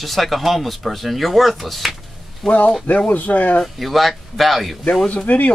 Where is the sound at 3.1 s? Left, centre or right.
Left.